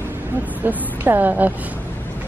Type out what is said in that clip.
What's this stuff?